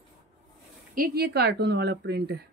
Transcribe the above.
एक ये कार्टून वाला प्रिंट है।